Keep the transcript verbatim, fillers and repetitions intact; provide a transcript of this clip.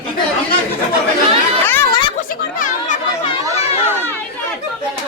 হ্যাঁ, ওরা খুশি করবে, আমরা করবো।